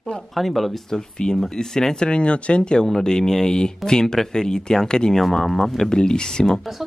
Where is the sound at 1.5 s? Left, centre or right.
Centre.